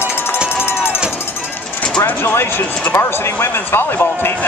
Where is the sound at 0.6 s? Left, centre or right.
Left.